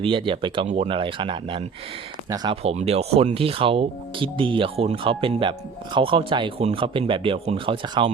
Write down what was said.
เรียสอย่าไปกังวลอะไรขนาดนั้น นะครับผมเดี๋ยวคนที่เขาคิดดีกับคุณเขาเป็นแบบเขาเข้าใจคุณเขาเป็นแบบเดียวคุณเขาจะเข้า